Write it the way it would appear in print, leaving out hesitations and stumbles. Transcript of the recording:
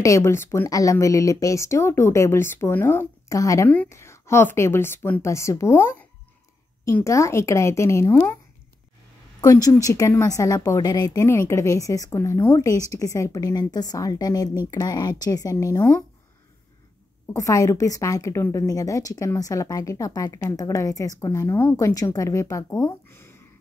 Table spoon అల్లం వెల్లుల్లి paste, 2 table spoon కారం, half table spoon పసుపు. ఇంకా ఇక్కడైతే నేను కొంచెం చికెన్ మసాలా పౌడర్ అయితే నేను ఇక్కడ వేసేసుకున్నాను. టేస్ట్కి సరిపడినంత సాల్ట్ అనేది ఇక్కడ యాడ్ చేశాను నేను. ఒక 5 రూపీస్ ప్యాకెట్ ఉంటుంది కదా చికెన్ మసాలా ప్యాకెట్, ఆ ప్యాకెట్ అంతా కూడా వేసేసుకున్నాను. కొంచెం కరివేపాకు.